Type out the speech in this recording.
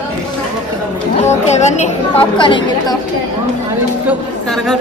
Okay ಬನ್ನಿ, popcorn ಹೆಂಗಿತ್ತು?